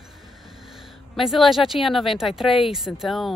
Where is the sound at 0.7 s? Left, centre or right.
Centre.